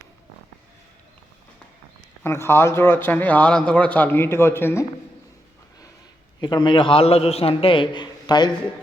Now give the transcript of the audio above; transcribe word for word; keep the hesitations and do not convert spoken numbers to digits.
మనకు హాల్ చూడొచ్చండి. హాల్ అంతా కూడా చాలా నీట్గా వచ్చింది. ఇక్కడ మీరు హాల్లో చూసినంటే టైల్స్.